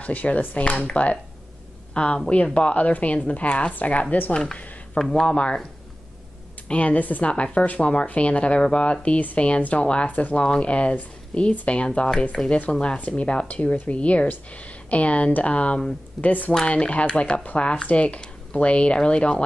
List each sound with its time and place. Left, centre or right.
0.0 s speech: left
4.3 s speech: centre
4.9 s speech: centre
5.2 s speech: left
6.7 s speech: left
7.2 s speech: left
12.4 s speech: centre
12.9 s speech: left
16.6 s speech: left